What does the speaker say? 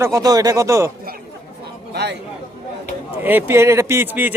কত? এটা কত? এই এটা পিচ।